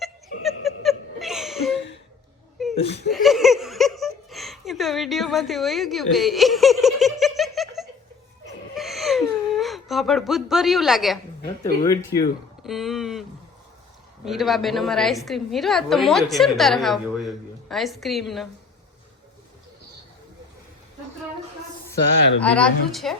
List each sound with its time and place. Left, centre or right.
0.4 s laughter: centre
2.8 s speech: left
3.1 s speech: centre
8.7 s whimper: centre
11.6 s speech: centre
12.6 s a woman's voice: centre
14.3 s a woman's voice: centre
22.4 s a woman's voice: centre